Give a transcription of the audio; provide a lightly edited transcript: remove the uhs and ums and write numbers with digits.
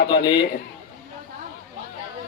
ตอนนี้